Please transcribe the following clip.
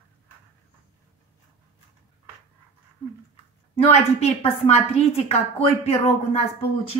Ну а теперь посмотрите, какой пирог у нас получился.